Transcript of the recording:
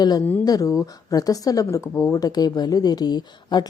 పిల్లలందరూ వ్రతస్థలమునకు పోవుటకై బయలుదేరి.